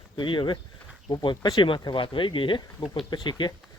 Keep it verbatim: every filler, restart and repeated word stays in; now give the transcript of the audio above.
તો એ હવે બપોર પછી માથે વાત વહી ગઈ છે, બપોર પછી કે.